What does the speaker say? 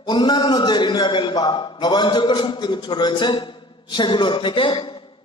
অন্যান্য যে রিনিউয়েবল বা নবায়নযোগ্য শক্তির উৎস রয়েছে সেগুলোর থেকে।